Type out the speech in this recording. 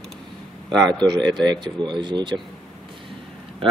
А, тоже это Active было, извините.